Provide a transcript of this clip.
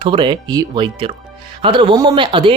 ಈ ವೈದ್ಯರು. ಆದರೆ ಒಮ್ಮೊಮ್ಮೆ ಅದೇ.